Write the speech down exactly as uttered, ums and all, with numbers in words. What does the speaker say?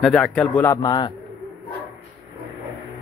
نادي على الكلب والعب معاه.